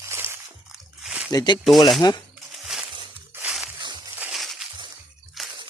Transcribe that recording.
ได้จักตัวเหรอฮะ